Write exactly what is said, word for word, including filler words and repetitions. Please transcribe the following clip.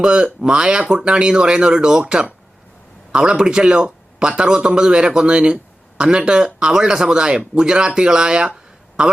മുമ്പ് മായ കൊട്നാനി എന്ന് പറയുന്ന ഒരു ഡോക്ടർ, അവളെ പിടിച്ചല്ലോ പത്തറുപത്തൊമ്പത് പേരെ കൊന്നതിന്. എന്നിട്ട് അവളുടെ സമുദായം ഗുജറാത്തികളായ.